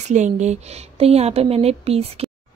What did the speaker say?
लेंगे। तो यहाँ पे मैंने पीस के।